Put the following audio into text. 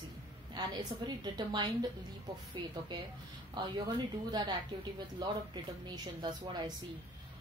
And it's a very determined leap of faith, okay? You're going to do that activity with a lot of determination. That's what I see.